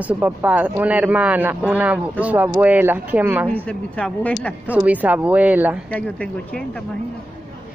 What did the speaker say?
Su papá, una hermana, su abuela, ¿quién más? Mi bisabuela. Su bisabuela. Ya yo tengo 80, imagínate.